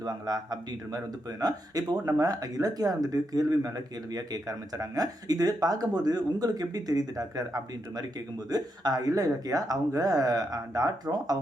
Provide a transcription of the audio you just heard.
எழுதுவாங்களா அப்படின்ற மாதிரி வந்து பார்த்தீங்கன்னா, இப்போ நம்ம இலக்கியா வந்துட்டு கேள்வி மேல கேள்வியா கேட்க ஆரம்பிச்சுறாங்க. இது பார்க்கும்போது உங்களுக்கு எப்படி தெரியுது டாக்டர் அப்படின்ற மாதிரி கேட்கும்போது, இல்ல இலக்கியா, அவங்க டாக்டரும்.